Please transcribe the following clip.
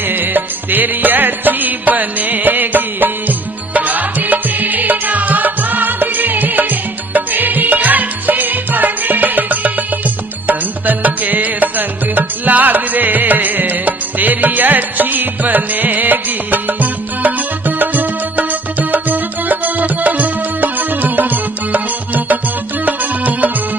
तेरी अच्छी बनेगी। लागे तेरा भाग रे, तेरी अच्छी बनेगी। संतन के संग लाग रे, तेरी अच्छी बनेगी।